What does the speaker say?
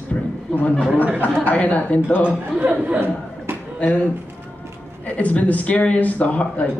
Come on, bro. Kaya natin to. And it's been the scariest, the hard, like.